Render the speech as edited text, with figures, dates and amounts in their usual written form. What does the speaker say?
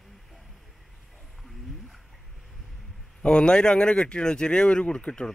ഒന്നായിട്ട് അങ്ങനെ കെട്ടിയിടണം, ചെറിയ ഒരു കുടുക്കിട്ട്.